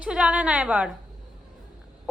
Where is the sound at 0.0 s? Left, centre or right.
Centre.